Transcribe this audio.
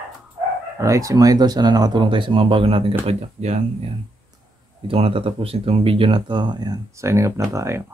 Alright, si mga idol, sana nakatulong tayo sa mga bago natin kapadyak dyan. Ayan. Dito ko natatapusin itong video na to. Ayan, signing up na tayo.